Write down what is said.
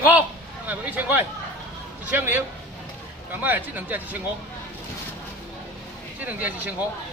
块，来无1000块，1000了，敢买？这两只1500，这两只1500。